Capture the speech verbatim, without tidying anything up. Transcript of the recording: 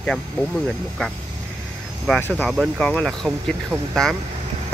Trăm bốn mươi nghìn một cặp. Và số điện thoại bên con là không chín không tám.